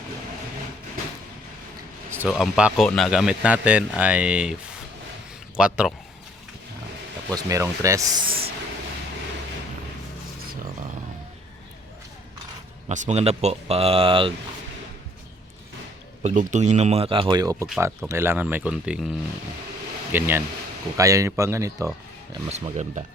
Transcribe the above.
So ang pako na gamit natin ay 4. Tapos merong 3. So mas maganda po pagdugtong niyo ng mga kahoy o pagpatong, kailangan may konting ganyan. Kung kaya niyo pa ganito, mas maganda.